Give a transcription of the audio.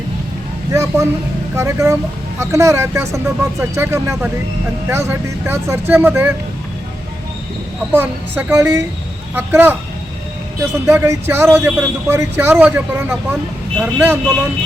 जे आपण कार्यक्रम आखणार आहे त्या संदर्भात चर्चा करण्यात आली आणि त्यासाठी त्या चर्चेमध्ये आपण सकाळी 11 ते संध्याकाळी 4 वाजेपर्यंत, दुपारी 4 वाजेपर्यंत आपण धरणे आंदोलन.